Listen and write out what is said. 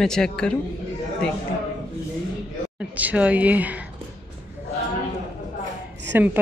मैं चेक करूँ, देखती। अच्छा, ये सिंपल।